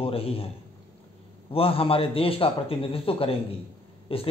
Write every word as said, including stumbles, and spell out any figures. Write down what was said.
हो रही हैं। वह हमारे देश का प्रतिनिधित्व करेंगी। इसलिए।